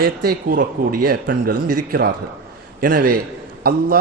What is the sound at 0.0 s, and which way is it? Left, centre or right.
A man's voice, right.